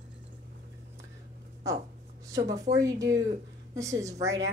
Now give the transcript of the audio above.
Oh, so before you do, this is right after.